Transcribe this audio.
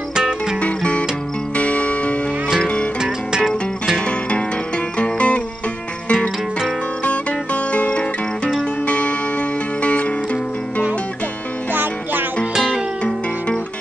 (no speech)